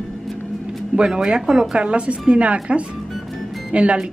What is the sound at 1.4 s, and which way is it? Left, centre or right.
Speech, centre.